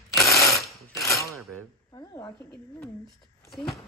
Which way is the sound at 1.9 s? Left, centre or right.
Centre.